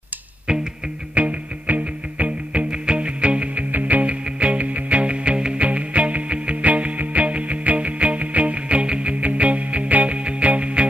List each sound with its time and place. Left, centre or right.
0.5 s music: centre
1.1 s music: right